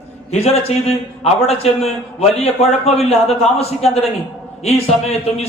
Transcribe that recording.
ഹിജ്റ ചെയ്ത് അവിടെ ചെന്ന് വലിയ കുഴപ്പമില്ലാതെ താമസിക്കാൻ തുടങ്ങി. ഈ സമയത്തും ഈ